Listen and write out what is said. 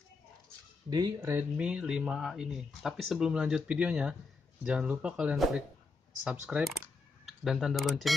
di Redmi 5A ini. Tapi sebelum lanjut videonya, jangan lupa kalian klik subscribe dan tanda lonceng.